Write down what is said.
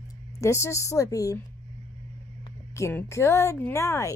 This is Slippi. And good night.